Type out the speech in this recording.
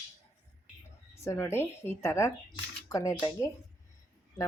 So ನೋಡಿ, ಈ ಥರ ಕೊನೆಯದಾಗಿ.